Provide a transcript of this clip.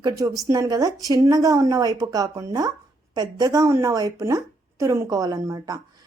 ఇక్కడ చూపిస్తున్నాను కదా, చిన్నగా ఉన్న వైపు కాకుండా పెద్దగా ఉన్న వైపున తురుముకోవాలన్నమాట.